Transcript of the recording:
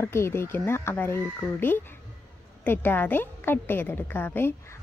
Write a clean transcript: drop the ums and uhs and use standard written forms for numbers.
ചെയ്തേക്കുന്ന ആ വരയിൽ കൂടി തെറ്റാതെ കട്ട് ചെയ്തെടുക്കാവേ.